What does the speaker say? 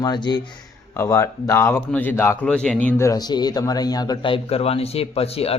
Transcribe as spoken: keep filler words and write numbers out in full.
તમારે જે આવકનો જે દાખલો છે એની અંદર હશે એ તમારે અહીંયા આગળ ટાઈપ કરવાની છે. પછી.